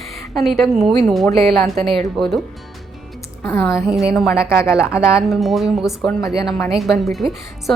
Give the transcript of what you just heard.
ನೀಟಾಗಿ ಮೂವಿ ನೋಡಲೇ ಇಲ್ಲ ಅಂತಲೇ ಹೇಳ್ಬೋದು. ಇನ್ನೇನು ಮಾಡೋಕ್ಕಾಗಲ್ಲ. ಅದಾದಮೇಲೆ ಮೂವಿ ಮುಗಿಸ್ಕೊಂಡು ಮಧ್ಯಾಹ್ನ ಮನೆಗೆ ಬಂದುಬಿಟ್ವಿ. ಸೊ.